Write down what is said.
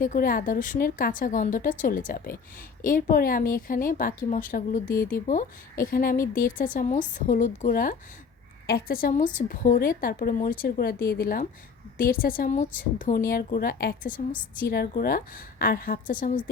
করে আদা রসুনের কাঁচা গন্ধটা চলে যাবে। এরপরে আমি এখানে বাকি মশলাগুলো দিয়ে দিব। এখানে আমি 1.5 চা চামচ হলুদ গুঁড়া, 1 চা চামচ ভরে তারপরে মরিচের গুঁড়া দিয়ে দিলাম, 1.5 চা চামচ ধনিয়ার গুঁড়া, 1 চা চামচ জিরার গুঁড়া আর হাফ চা চামচ।